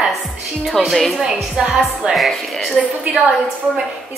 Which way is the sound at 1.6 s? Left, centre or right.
Centre.